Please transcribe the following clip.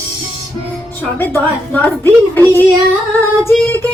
সবে 10 দিন। আজকে।